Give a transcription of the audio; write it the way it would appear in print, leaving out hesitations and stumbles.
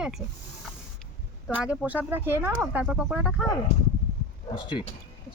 আছে, তো আগে প্রসাদটা খেয়ে নাও হোক, তারপর পকোড়াটা খাওয়াবে। নিশ্চয়ই।